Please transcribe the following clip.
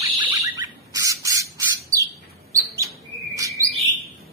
(no speech)